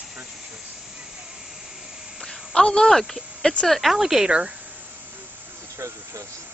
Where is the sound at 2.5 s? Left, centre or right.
Left.